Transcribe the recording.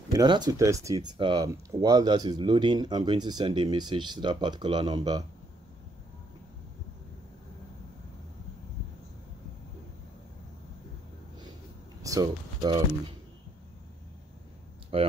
In order to test it, while that is loading, I'm going to send a message to that particular number. So I